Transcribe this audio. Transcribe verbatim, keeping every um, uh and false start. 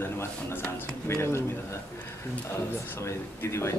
धन्यवाद भन्न चाहन्छु मिडियाकर्मी तथा सबै दिदीबहिनी।